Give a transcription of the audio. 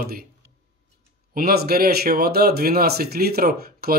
Воды. У нас горячая вода 12 литров.